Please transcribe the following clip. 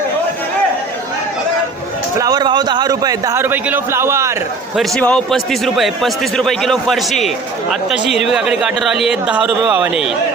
Flower भाव 10 रुपये, 10 रुपये किलो फ्लावर. फरशी भाव 35 रुपये, 35 रुपये किलो फरशी. आत्ताशी हिरवी काकडी काटर आली आहे 10 रुपये भावाने.